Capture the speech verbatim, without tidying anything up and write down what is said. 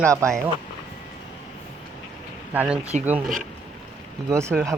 나 봐요. 나는 지금 이것을 하고.